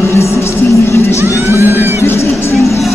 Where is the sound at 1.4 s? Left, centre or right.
Right.